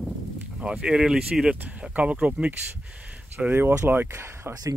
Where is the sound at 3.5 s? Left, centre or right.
Right.